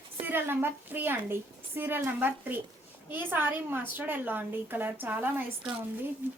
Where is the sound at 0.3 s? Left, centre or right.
Right.